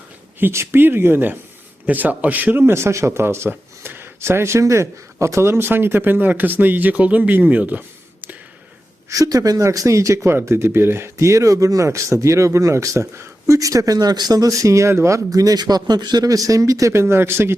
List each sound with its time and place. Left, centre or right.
0.3 s speech: right
9.0 s speech: right